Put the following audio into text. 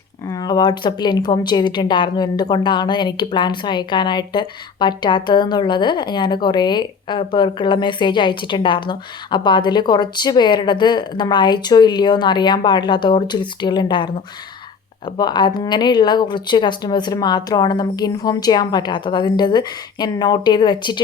വാട്സപ്പിൽ ഇൻഫോം ചെയ്തിട്ടുണ്ടായിരുന്നു, എന്തുകൊണ്ടാണ് എനിക്ക് പ്ലാന്റ്സ് അയക്കാനായിട്ട് പറ്റാത്തതെന്നുള്ളത്. ഞാൻ കുറേ പേർക്കുള്ള മെസ്സേജ് അയച്ചിട്ടുണ്ടായിരുന്നു. അപ്പോൾ അതിൽ കുറച്ച് പേരുടേത് നമ്മൾ അയച്ചോ ഇല്ലയോ എന്ന് അറിയാൻ പാടില്ലാത്ത കുറച്ച് ലിസ്റ്റുകളുണ്ടായിരുന്നു. അപ്പോൾ അങ്ങനെയുള്ള കുറച്ച് കസ്റ്റമേഴ്സിന് മാത്രമാണ് നമുക്ക് ഇൻഫോം ചെയ്യാൻ പറ്റാത്തത്. അതിന്റെത് ഞാൻ നോട്ട് ചെയ്ത് വെച്ചിട്ടുണ്ട്.